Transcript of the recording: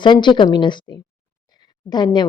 माणसांची कमी नसते. धन्यवाद.